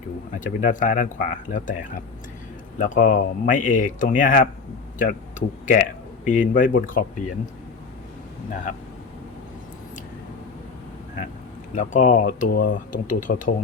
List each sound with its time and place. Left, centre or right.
0.3 s speech: left
11.7 s speech: left